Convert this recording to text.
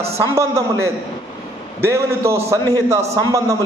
సంబంధం లేదు. దేవునితో సన్నిహిత సంబంధం.